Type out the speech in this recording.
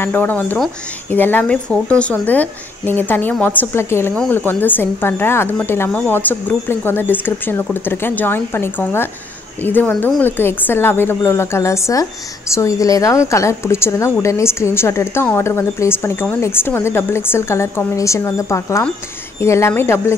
ஹேண்டோட வந்துடும். இது எல்லாமே ஃபோட்டோஸ் வந்து நீங்கள் தனியாக வாட்ஸ்அப்பில் கேளுங்க, உங்களுக்கு வந்து சென்ட் பண்ணுறேன். அது மட்டும் இல்லாமல் WhatsApp group link வந்து டிஸ்கிரிப்ஷனில் கொடுத்துருக்கேன், ஜாயின் பண்ணிக்கோங்க. இது வந்து உங்களுக்கு எக்ஸலில் அவைலபிள் உள்ள கலர்ஸு. ஸோ இதில் ஏதாவது கலர் பிடிச்சிருந்தா உடனே ஸ்க்ரீன்ஷாட் எடுத்து ஆர்டர் வந்து ப்ளேஸ் பண்ணிக்கோங்க. நெக்ஸ்ட்டு வந்து XXL colour combination வந்து பார்க்கலாம். இது எல்லாமே டபுள்.